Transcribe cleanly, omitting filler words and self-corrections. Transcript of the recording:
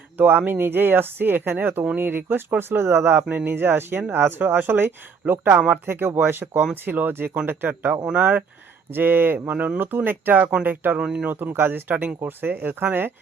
তো আমি নিজেই আসছি এখানে। তো উনি রিকোয়েস্ট করছিল যে দাদা আপনি নিজে আসেন। আসলেই লোকটা আমার থেকেও বয়সে কম ছিল যে কন্ট্রাক্টরটা, ওনার যে মানে নতুন একটা কন্ট্রাক্টর, উনি নতুন কাজ স্টার্টিং করছে এখানে।